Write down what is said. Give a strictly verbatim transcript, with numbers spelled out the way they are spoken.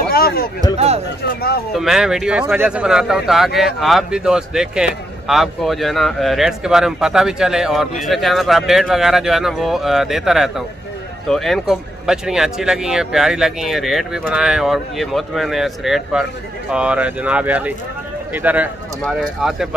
तो मैं वीडियो इस वजह से बनाता हूँ ताकि आप भी दोस्त देखें, आपको जो है ना रेट्स के बारे में पता भी चले और दूसरे चैनल पर अपडेट वगैरह जो है ना वो देता रहता हूँ। तो इनको बछड़ियाँ अच्छी लगी हैं, प्यारी लगी हैं, रेट भी बनाए हैं और ये मुतमईन है इस रेट पर। और जनाब अली इधर हमारे आते।